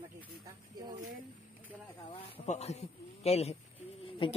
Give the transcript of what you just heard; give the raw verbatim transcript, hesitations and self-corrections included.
Nakikita. Yan ang, yan ang asawa. Opo. Kel. Thank.